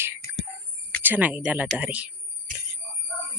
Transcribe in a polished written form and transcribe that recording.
ಚೆನ್ನಾಗಿದೆ ಅಲ್ಲ ದಾರಿ.